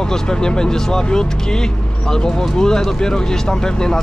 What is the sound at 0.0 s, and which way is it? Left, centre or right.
Speech, centre.